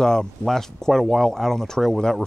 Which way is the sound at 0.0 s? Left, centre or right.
Centre.